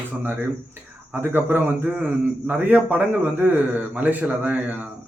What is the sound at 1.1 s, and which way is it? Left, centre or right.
A man's voice, right.